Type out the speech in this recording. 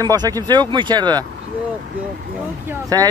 Başka kimse yok mu içeride? Yok yok yok. Sen.